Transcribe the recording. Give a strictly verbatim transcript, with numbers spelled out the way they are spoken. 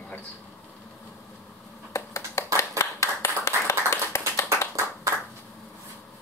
Հարցը։